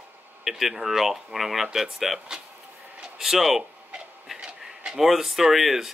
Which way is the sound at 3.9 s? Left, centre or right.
Centre.